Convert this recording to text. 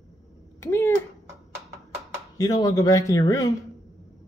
Come here. You don't want to go back in your room.